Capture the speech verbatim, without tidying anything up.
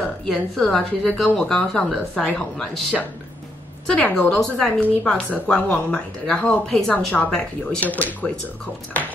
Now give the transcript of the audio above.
颜色啊，其实跟我刚刚上的腮红蛮像的。这两个我都是在 Memebox 的官网买的，然后配上 Shopback 有一些回馈折扣这样。